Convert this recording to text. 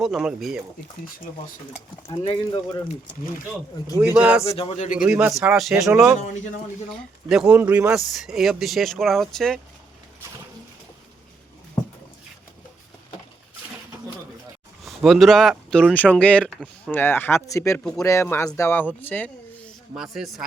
আমরা ভিজে যাবো। 31 কিলো 500। রুই মাছ ছাড়া শেষ হলো। দেখুন রুই মাছ এই অবধি শেষ করা হচ্ছে। বন্ধুরা, তরুণ সংঘের হাত ছিপের পুকুরে মাছ দেওয়া হচ্ছে। মাছের।